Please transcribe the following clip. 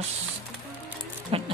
Wait.